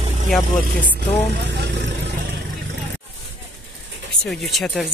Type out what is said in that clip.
Яблоки 100. Все, девчата.